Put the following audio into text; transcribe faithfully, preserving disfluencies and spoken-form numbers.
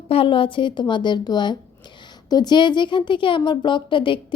ভালো আছি তোমাদের দোয়ায়। তো যে যেখান থেকে আমার ব্লগটা দেখতে।